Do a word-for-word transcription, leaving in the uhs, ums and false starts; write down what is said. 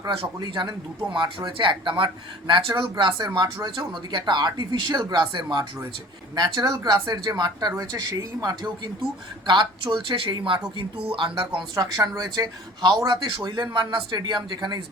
আপনারা সকলেই জানেন দুটো মাঠ রয়েছে, একটা মাঠ ন্যাচারাল গ্রাসের মাঠ রয়েছে, অন্যদিকে একটা আর্টিফিশিয়াল গ্রাসের মাঠ রয়েছে। ন্যাচারাল গ্রাসের যে মাঠটা রয়েছে সেই মাঠেও কিন্তু কাজ চলছে, সেই মাঠও কিন্তু আন্ডার কনস্ট্রাকশন রয়েছে। হাওড়াতে শৈলেন মান্না স্টেডিয়াম, যেখানে।